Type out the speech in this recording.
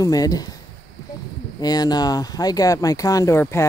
Humid. And I got my Condor pack.